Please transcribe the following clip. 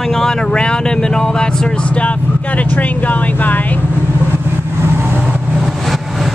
On around him and all that sort of stuff. We've got a train going by.